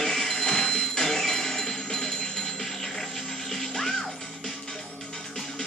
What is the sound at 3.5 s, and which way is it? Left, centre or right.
Music, centre.